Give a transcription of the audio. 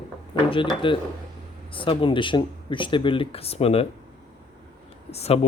Öncelikle sabun dişin 3'te 1'lik kısmını sabun.